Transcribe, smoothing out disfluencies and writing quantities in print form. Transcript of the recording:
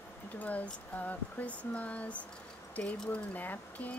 It was a Christmas table napkin.